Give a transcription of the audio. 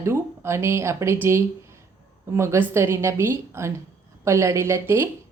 અને આપણે જે મગજતરીના બી પલાળેલા તે.